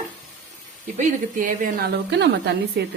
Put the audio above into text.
இப்போ இதுக்கு தேவையான அளவுக்கு நம்ம தண்ணி சேர்த்து.